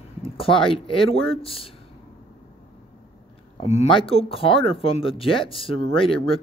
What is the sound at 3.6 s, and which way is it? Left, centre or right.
Speech, left.